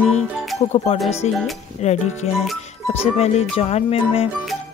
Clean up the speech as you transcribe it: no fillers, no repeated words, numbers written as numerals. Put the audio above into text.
Cocoa powder से ये ready किया है। सबसे पहले जार में मैं